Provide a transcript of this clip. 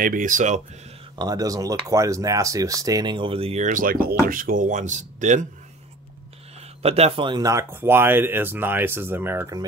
Maybe so it doesn't look quite as nasty with staining over the years like the older school ones did. But definitely not quite as nice as the American.